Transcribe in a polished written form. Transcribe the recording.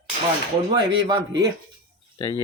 บ้านคนเว้ย ไม่ใช่บ้านผี ใจเย็น